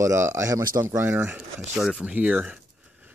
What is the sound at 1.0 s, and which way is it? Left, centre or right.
Speech, right.